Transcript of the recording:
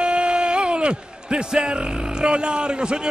De Cerro Largo, señor.